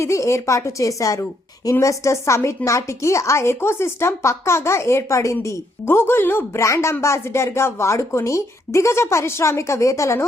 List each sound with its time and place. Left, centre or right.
0.0 s a woman's voice: left